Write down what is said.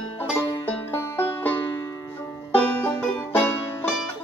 (no speech)